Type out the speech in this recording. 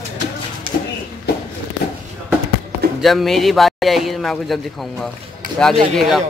जब मेरी बारी आएगी तो मैं आपको जब दिखाऊंगा, तो आप देखिएगा।